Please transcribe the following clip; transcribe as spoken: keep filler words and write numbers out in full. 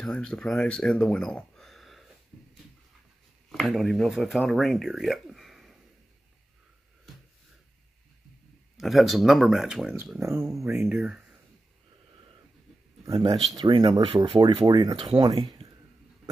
Times the prize and the win all. I don't even know if I found a reindeer yet. I've had some number match wins, but no reindeer. I matched three numbers for a forty, forty, and a twenty.